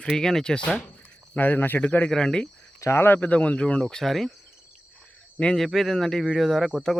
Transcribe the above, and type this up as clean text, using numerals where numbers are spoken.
ఫ్రీగానే ఇచ్చేస్తా. నా షెడ్ కాడికి రండి. చాలా పెద్దగా ఉంది చూడండి ఒకసారి. నేను చెప్పేది ఏంటంటే ఈ వీడియో ద్వారా కొత్తగా.